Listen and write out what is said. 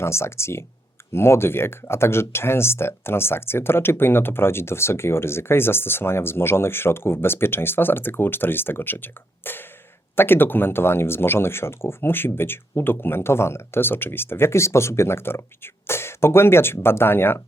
Transakcji, młody wiek, a także częste transakcje, to raczej powinno to prowadzić do wysokiego ryzyka i zastosowania wzmożonych środków bezpieczeństwa z artykułu 43. Takie dokumentowanie wzmożonych środków musi być udokumentowane, to jest oczywiste. W jaki sposób jednak to robić? Pogłębiać badania.